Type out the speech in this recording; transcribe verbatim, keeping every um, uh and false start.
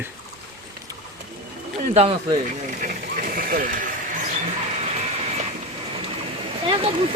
দাম আছে।